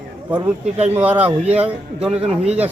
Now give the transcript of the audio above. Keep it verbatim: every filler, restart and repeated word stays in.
পরবর্তী টাইমে ওরা হইয়া জনজন হয়ে গেছে।